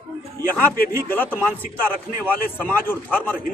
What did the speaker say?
यहाँ पे भी गलत मानसिकता रखने वाले समाज और धर्म और।